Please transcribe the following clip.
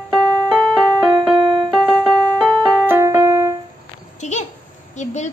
ठीक है, ये बिल्कुल।